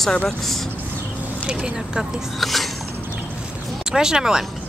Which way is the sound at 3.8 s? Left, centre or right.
Centre.